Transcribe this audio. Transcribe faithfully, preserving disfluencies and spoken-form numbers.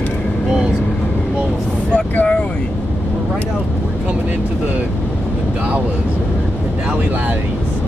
Balls, balls. Fuck are we? We're right out. We're coming into the the Dallas. The Dally Laddies.